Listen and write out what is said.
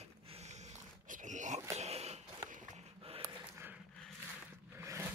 It's been locked.